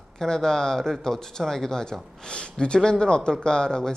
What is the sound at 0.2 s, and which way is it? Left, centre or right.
Speech, centre.